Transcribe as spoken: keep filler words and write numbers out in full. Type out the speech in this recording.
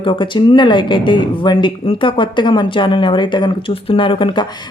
ఒక చిన్న లైక్ అయితే ఇవ్వండి. ఇంకా కొత్తగా మన ఛానల్ని ఎవరైతే కనుక చూస్తున్నారో కనుక.